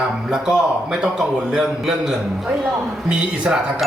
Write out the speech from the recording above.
ำแล้วก็ไม่ต้องกังวลเรื่องเงิน เฮ้ยหรอ มีอิสระทางการ